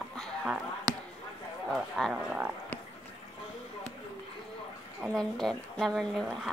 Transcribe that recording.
Hard. At a lot. And then never knew what happened.